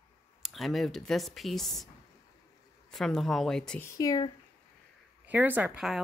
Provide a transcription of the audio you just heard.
I moved this piece from the hallway to here. Here's our pile.